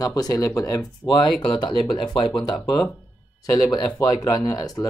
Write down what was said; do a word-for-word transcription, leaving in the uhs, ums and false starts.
Kenapa saya label F Y? Kalau tak label F Y pun tak apa. Saya label F Y kerana.